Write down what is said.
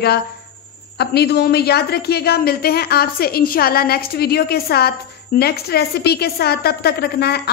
अपनी दुआओं में याद रखिएगा। मिलते हैं आपसे इंशाल्लाह नेक्स्ट वीडियो के साथ, नेक्स्ट रेसिपी के साथ। तब तक रखना है।